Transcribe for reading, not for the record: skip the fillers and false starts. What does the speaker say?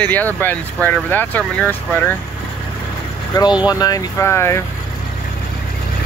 The other bed spreader, but that's our manure spreader. Good old 195.